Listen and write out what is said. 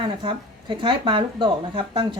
นะครับ คล้ายๆปลาลูกดอกนะครับ ตั้ง